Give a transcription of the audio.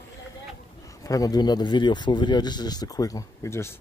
Probably gonna do another video, full video. This is just a quick one. We just